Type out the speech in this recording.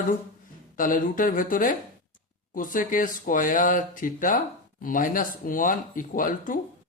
Root, তাহলে রুটের ভেতরে cosec square theta minus one equal to।